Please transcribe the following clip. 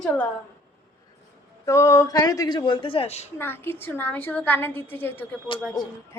চলা। তো সাইনি, তুই কিছু বলতে চাস? না, কিচ্ছু না, আমি শুধু কানে দিতে চাই তোকে পড়বার জন্য।